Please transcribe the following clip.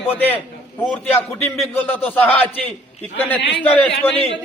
పోతే పూర్తిగా కుటుంబీకులతో సహా వచ్చి ఇక్కడనే తిష్ట వేసుకొని.